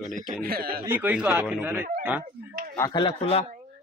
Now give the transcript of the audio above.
Iko, iko, ha? Akhala khula.